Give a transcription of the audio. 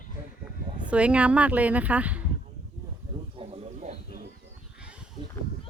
สวยงามมากเลยนะคะ